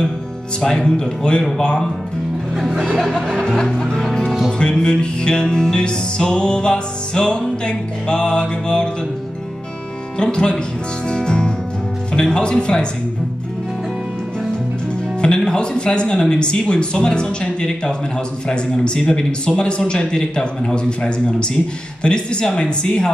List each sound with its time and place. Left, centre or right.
0.6 s music: centre
2.5 s speech: centre
3.0 s music: centre
4.3 s music: centre
4.6 s music: centre
10.1 s music: centre
15.2 s speech: centre
18.5 s music: centre
22.0 s speech: centre